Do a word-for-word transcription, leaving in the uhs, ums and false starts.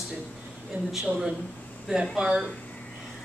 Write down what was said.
In the children that are.